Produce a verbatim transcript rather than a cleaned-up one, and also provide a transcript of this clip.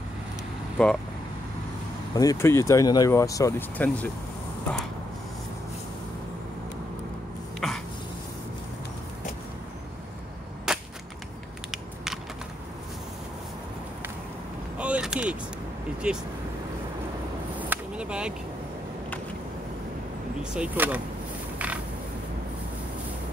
But I need to put you down now while I sort these tins out. Ah. Ah. All it takes is just put them in a bag and recycle them.